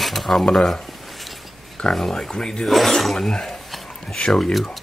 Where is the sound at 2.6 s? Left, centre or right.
Centre.